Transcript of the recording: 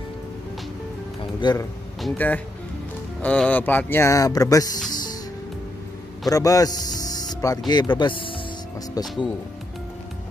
Angger ini teh platnya Brebes. Brebes, plat G Brebes, Mas Bosku.